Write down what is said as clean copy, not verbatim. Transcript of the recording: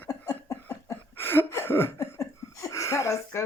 Я расскажу.